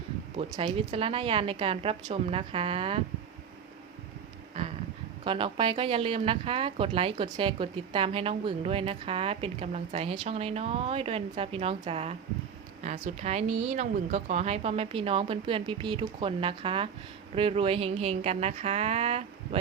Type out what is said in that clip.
โปรดใช้วิจารณญาณในการรับชมนะคะ ก่อนออกไปก็อย่าลืมนะคะ กดไลค์กดแชร์กดติดตามให้น้องบึงด้วยนะคะ เป็นกำลังใจให้ช่องน้อยๆด้วยนะจ๊ะพี่น้องจ๋า สุดท้ายนี้น้องบึงก็ขอให้พ่อแม่พี่น้องเพื่อนๆพี่ๆทุกคนนะคะรวยๆเฮงๆกันนะคะ